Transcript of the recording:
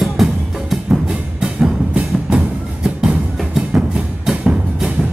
(no speech)